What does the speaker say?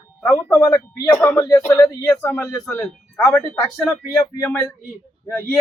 ప్రభుత్వం వాళ్ళకు పిఎఫ్ అమలు చేస్తలేదు, ఈఎస్ అమలు చేస్తలేదు. కాబట్టి తక్షణ పిఎఫ్, ఈఎంఐ.